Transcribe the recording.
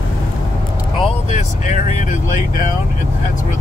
All this area to lay down, and that's where